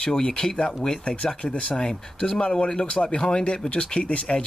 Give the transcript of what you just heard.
Sure you keep that width exactly the same. Doesn't matter what it looks like behind it, but just keep this edge.